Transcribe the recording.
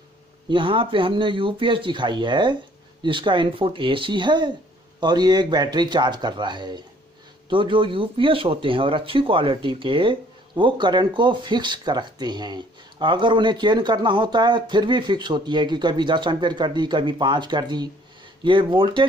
यहाँ पे हमने यूपीएस दिखाई है जिसका इनपुट एसी है और ये एक बैटरी चार्ज कर रहा है। तो जो यूपीएस होते हैं और अच्छी क्वालिटी के, वो करंट को फिक्स कर रखते हैं। अगर उन्हें चेंज करना होता है फिर भी फिक्स होती है कि कभी 10 एम्पेयर कर दी, कभी 5 कर दी। ये वोल्टेज।